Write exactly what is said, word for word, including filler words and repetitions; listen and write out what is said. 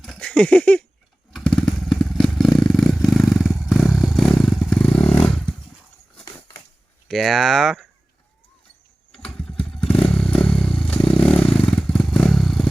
แก้ว.